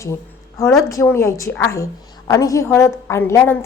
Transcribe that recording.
हळद घेऊन यायची आहे आणि ही हळद आणल्यानंतर.